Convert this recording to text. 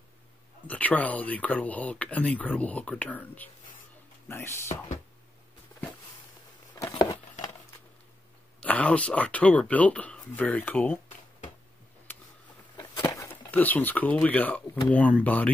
The Trial of the Incredible Hulk and the Incredible Hulk Returns. Nice. A House October Built. Very cool. This one's cool. We got Warm Body.